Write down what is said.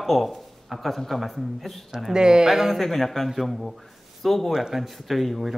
아까 잠깐 말씀해 주셨잖아요. 네. 뭐 빨강색은 약간 좀 뭐 쏘고 약간 지속적이고 이런.